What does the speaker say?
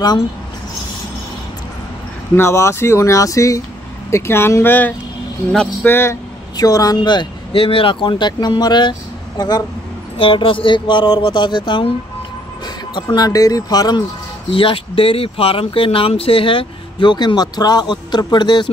8979919094, ये मेरा contact number है। अगर एड्रेस एक बार और बता देता हूँ, अपना dairy farm Yash dairy farm के नाम से है, जो कि मथुरा उत्तर प्रदेश।